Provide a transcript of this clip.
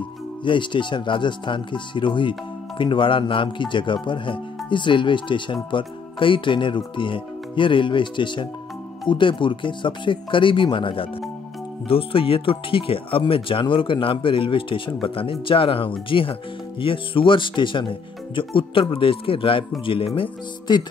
यह स्टेशन राजस्थान के सिरोही पिंडवाड़ा नाम की जगह पर है। इस रेलवे स्टेशन पर कई ट्रेनें रुकती हैं। यह रेलवे स्टेशन उदयपुर के सबसे करीबी माना जाता है। दोस्तों ये तो ठीक है, अब मैं जानवरों के नाम पे रेलवे स्टेशन बताने जा रहा हूँ। जी हाँ, यह सुअर स्टेशन है जो उत्तर प्रदेश के रायपुर जिले में स्थित।